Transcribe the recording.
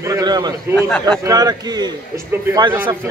Programa. É o cara que faz essa